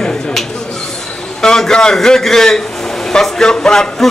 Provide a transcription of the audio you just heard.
Un grand regret parce qu'on a tous.